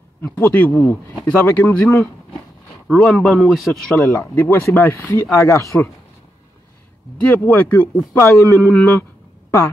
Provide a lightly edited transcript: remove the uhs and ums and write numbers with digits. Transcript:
M pote pou ou. E sa fè ke m di nou, lè m ban nou resèt sou chanèl la, depi w wè se bay fi a gason, depi w wè ke ou pa renmen moun nan, pa.